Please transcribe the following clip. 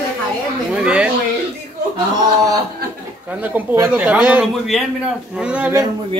Muy bien. Acá anda con Ubaldo también. Muy bien, mira. Nos recibieron muy bien.